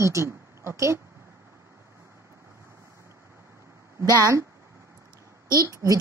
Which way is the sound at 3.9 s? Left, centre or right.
Right.